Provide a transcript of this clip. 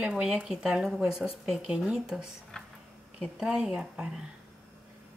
Le voy a quitar los huesos pequeñitos que traiga para